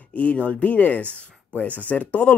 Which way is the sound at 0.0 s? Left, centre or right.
Left.